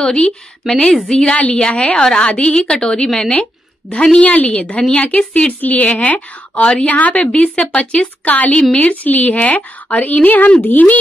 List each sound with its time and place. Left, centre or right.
0.0 s a woman's voice: centre; by 11.0 s left